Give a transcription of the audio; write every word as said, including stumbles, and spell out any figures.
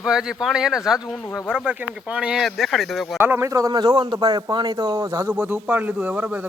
ભાઈ હજી પાણી હે ને જાજુ ઊંડું હોય, બરોબર? કેમ કે પાણી હે દેખાડી દઉં એકવાર. હાલો મિત્રો, તમે જોવો ને તો ભાઈ પાણી તો જાજુ બધું ઉપાડી લીધું હોય, બરોબર?